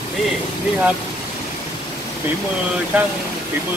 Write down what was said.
นี่ครับ ฝีมือช่างฝีมือ